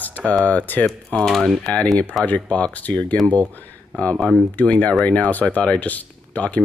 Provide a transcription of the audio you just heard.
Tip on adding a project box to your gimbal. I'm doing that right now, so I thought I'd just document.